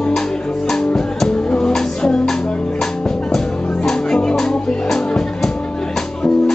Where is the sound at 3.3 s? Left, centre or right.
Centre.